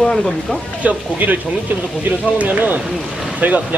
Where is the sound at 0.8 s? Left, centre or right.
Right.